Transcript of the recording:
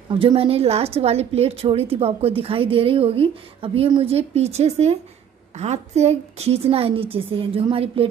अब जो मैंने लास्ट वाली प्लेट छोड़ी थी वो आपको दिखाई दे रही होगी। अब ये मुझे पीछे से हाथ से खींचना है नीचे से, जो हमारी प्लेट।